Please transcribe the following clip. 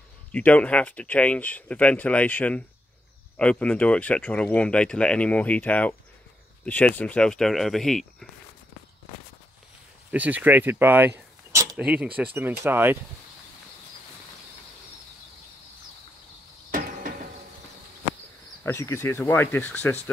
You don't have to change the ventilation, open the door, etc. on a warm day to let any more heat out. The sheds themselves don't overheat. This is created by the heating system inside. As you can see, it's a wide disc system.